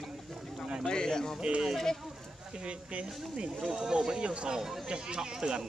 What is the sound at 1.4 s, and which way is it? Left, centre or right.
Speech, right.